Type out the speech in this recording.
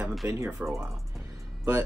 Haven't been here for a while. But